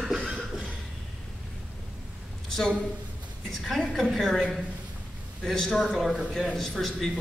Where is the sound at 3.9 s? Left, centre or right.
Centre.